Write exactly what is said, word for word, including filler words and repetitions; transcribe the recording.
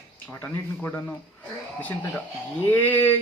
వాటన్నిటిని కూడాను నిశ్చింతగా ఏ.